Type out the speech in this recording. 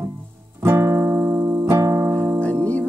And even